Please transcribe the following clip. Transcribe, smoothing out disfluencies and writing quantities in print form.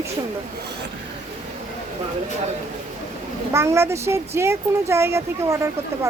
সুন্দর। বাংলাদেশের যে কোনো জায়গা থেকে অর্ডার করতে পারবেন।